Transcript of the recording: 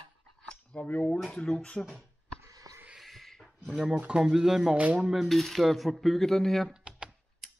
Ravioli Deluxe. Men jeg må komme videre i morgen med mit få bygget den her.